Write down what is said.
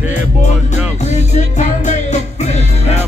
Headboard yellow. Shit turn red.